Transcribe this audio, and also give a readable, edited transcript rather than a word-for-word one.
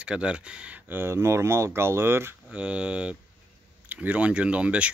Qədər normal qalır. Bir 10 gündə, 15.